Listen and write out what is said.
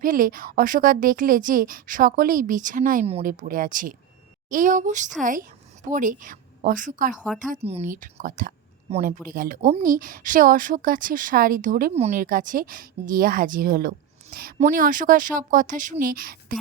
ফেলে অশোকা দেখলে যে সকলেই বিছানায় মরে পড়ে আছে। এই অবস্থায় পড়ে অশোকার হঠাৎ মুনির কথা মনে পড়ে গেল। অমনি সে অশোক গাছের শাড়ি ধরে মুনির কাছে গিয়ে হাজির হলো। মুনি অশোকার সব কথা শুনে।